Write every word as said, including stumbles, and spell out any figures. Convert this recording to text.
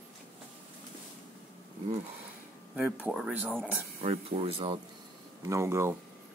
Mm. Very poor result. Very poor result. No go.